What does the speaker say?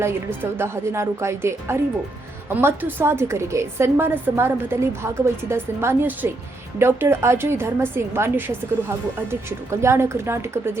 2016 ಕಾಯ್ದೆ ಅರಿವು ಮತ್ತು ಸಾಧಕರಿಗೆ ಸನ್ಮಾನ ಸಮಾರಂಭದಲ್ಲಿ ಭಾಗವಹಿಸಿದ ಸನ್ಮಾನ್ಯ ಶ್ರೀ ಡಾಕ್ಟರ್ ಅಜಯ್ ಧರ್ಮಸಿಂಗ್, ಮಾನ್ಯ ಶಾಸಕರು ಹಾಗೂ ಅಧ್ಯಕ್ಷರು, ಕಲ್ಯಾಣ ಕರ್ನಾಟಕ ಪ್ರದೇಶ.